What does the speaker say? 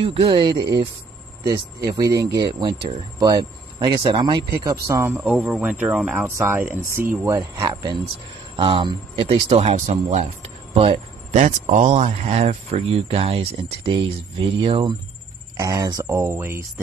Good if we didn't get winter. But like I said, I might pick up some overwinter them outside and see what happens, if they still have some left. But that's all I have for you guys in today's video. As always,